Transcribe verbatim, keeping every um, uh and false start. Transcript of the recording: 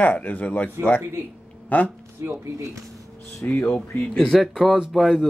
Is it like black? C O P D. Huh? C O P D. C O P D. Is that caused by the